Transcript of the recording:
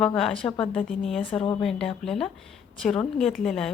बघा, अशा पद्धतीने या सर्व भेंड्या आपल्याला चिरून घेतलेल्या आहे.